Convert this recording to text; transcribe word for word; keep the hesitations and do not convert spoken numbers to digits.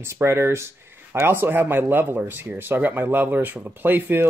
Spreaders. I also have my levelers here. So I've got my levelers for the playfield.